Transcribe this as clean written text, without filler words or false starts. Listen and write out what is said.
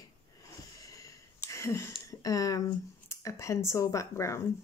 A pencil background.